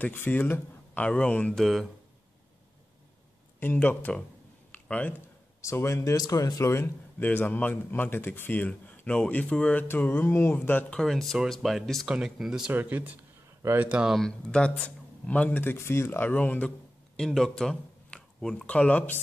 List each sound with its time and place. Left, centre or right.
0.0 s a man's voice: left
1.6 s speech: centre
3.5 s a man's voice: left
4.7 s a sound: centre
5.6 s speech: left
6.1 s a man's voice: left; by 9.8 s centre
9.8 s a man's voice: left
10.9 s speech: centre
12.7 s speech: right
14.1 s a man's voice: centre
17.2 s speech: centre